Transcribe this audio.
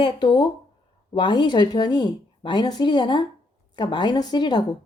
또 y 절편이 마이너스 1이잖아? 그러니까 마이너스 1이라고.